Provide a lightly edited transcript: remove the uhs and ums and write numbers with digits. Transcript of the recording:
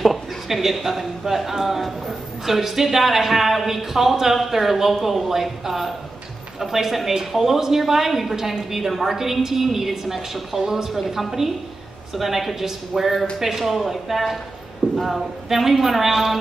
You're just gonna get nothing. But so we just did that. We called up their local, like, a place that made polos nearby. We pretended to be their marketing team, needed some extra polos for the company. So then I could just wear official like that. Then we went around.